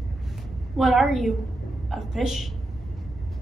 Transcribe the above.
What are you, a fish?